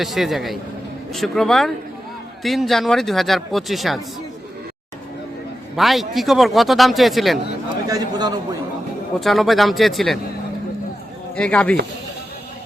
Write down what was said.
সে জায়গায় শুক্রবার 3 জানুয়ারি 2025 আজ। ভাই, কি খবর? কত দাম চেয়েছিলেন? আমি চাইছি 95। 95 দাম চেয়েছিলেন। এই গাভী।